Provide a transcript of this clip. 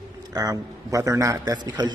Whether or not that's because